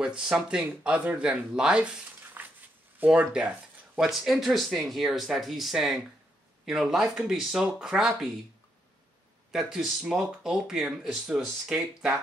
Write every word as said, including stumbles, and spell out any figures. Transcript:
With something other than life or death. What's interesting here is that he's saying, you know, life can be so crappy that to smoke opium is to escape that.